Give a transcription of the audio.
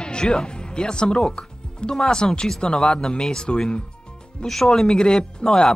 Živijo, jaz sem Rok. Doma sem v čisto navadnem mestu in v šoli mi gre, no ja,